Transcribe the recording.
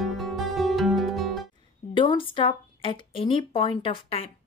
Don't stop at any point of time.